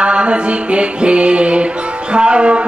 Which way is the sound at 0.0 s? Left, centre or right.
Right.